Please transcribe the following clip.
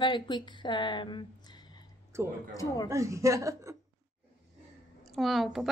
Very quick tour. Tour. Wow.